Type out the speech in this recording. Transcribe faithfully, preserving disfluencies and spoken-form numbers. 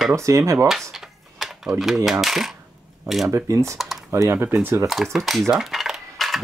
करो, सेम है बॉक्स। और ये यहाँ से, और यहाँ पे पिंस और यहाँ पे पेंसिल रखते तो चीज़ आप।